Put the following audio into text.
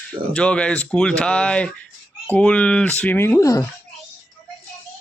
જો ગાઈસ, કુલ થાય, કુલ સ્વિમિંગ.